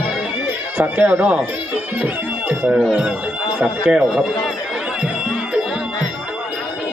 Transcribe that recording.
สระแก้วเนาะ เออสระแก้วครับ